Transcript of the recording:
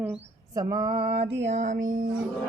Samādiyāmi.